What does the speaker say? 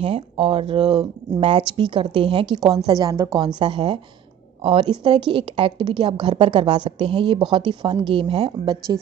हैं और मैच भी करते हैं कि कौन सा जानवर कौन सा है। और इस तरह की एक एक्टिविटी आप घर पर करवा सकते हैं। ये बहुत ही फन गेम है, बच्चे।